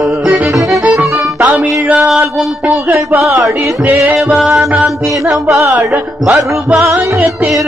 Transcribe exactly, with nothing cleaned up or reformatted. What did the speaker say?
தமிழால் உன் புகழ் பாடி தேவா நான் தினம் வாழ வருவாய திரு.